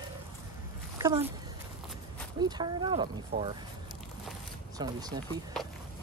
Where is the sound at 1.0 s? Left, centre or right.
Centre.